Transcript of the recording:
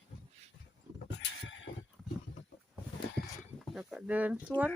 แล้วก็เดินสวน